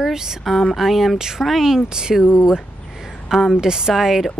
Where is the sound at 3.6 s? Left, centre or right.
Right.